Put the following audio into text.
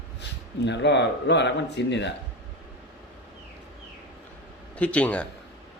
นะรอรักมันศีลนี่แหละ ที่จริงอ่ะ